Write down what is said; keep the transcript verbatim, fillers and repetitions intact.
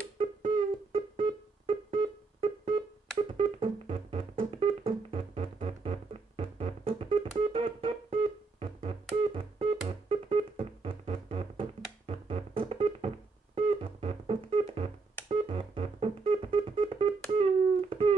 (no speech)